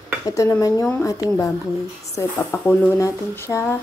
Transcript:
Ito naman yung ating baboy. So, ipapakulo natin siya.